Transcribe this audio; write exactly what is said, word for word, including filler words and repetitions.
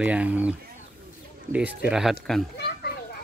Yang diistirahatkan.